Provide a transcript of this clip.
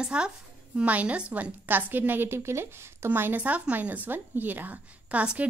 Half -1 cascade negative के लिए, तो -हाफ -1 ये रहा। कास्केड।